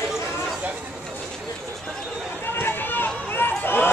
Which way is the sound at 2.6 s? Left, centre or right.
Left.